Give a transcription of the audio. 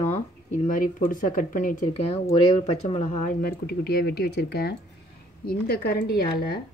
இது மாதிரி பொடுசாக கட் பண்ணி வச்சுருக்கேன். ஒரே ஒரு பச்சை மிளகா இது மாதிரி குட்டி குட்டியாக வெட்டி வச்சுருக்கேன். இந்த கரண்டியால்.